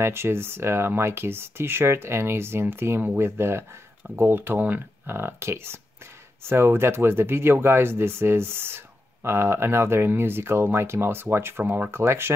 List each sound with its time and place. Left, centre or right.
0.0 s speech: right